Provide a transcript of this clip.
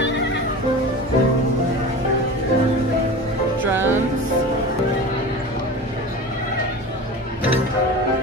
Drums.